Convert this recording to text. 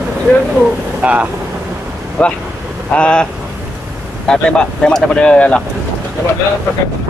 Ah. Wah. Ah. Tembak daripada dalam.